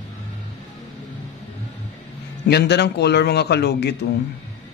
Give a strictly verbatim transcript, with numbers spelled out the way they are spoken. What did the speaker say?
Ganda ng color mga kalugit oh.